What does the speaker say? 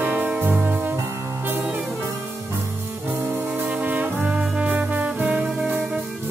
(no speech)